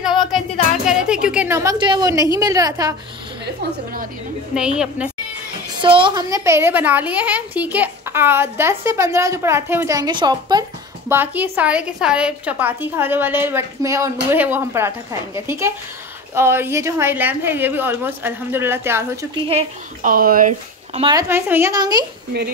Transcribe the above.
नमक का इंतज़ार कर रहे थे क्योंकि नमक जो है वो नहीं मिल रहा था। मेरे फोन से बना दिए ना? नहीं अपने। सो हमने पेड़े बना लिए हैं, ठीक है। 10 से 15 जो पराठे हो जाएंगे शॉप पर, बाकी सारे के सारे चपाती खाने वाले, बट मैं और नूर है वो हम पराठा खाएंगे, ठीक है। और ये जो हमारी लैम्प है ये भी ऑलमोस्ट अल्हम्दुलिल्लाह तैयार हो चुकी है। और हमारा तुम्हारी सेवइयाँ कहाँ गई? मेरी।